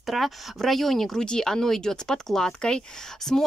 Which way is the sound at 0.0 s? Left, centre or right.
Centre.